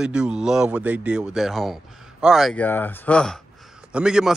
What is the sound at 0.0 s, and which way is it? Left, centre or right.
Speech, centre.